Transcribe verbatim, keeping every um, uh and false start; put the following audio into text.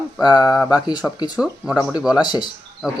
বাকি সব কিছু মোটামুটি বলা শেষ। ওকে।